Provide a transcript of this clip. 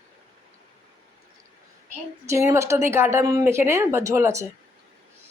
চিংড়ি মাছটা দিয়ে গাটা মেখে নে, বা ঝোল আছে।